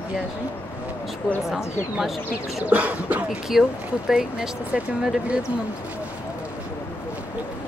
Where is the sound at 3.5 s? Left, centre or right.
Centre.